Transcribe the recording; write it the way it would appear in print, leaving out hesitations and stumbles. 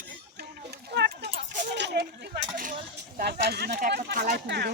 চার পাঁচ জনকে একটা থালায় তুলে।